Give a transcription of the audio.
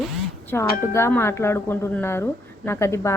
చాటుగా మాట్లాడుకుంటున్నారు. నాకు అది బాగా.